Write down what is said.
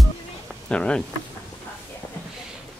All right.